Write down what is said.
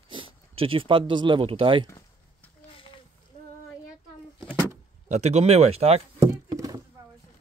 Czy ci wpadł do zlewu tutaj? Nie wiem, no ja tam. A ty go myłeś, tak?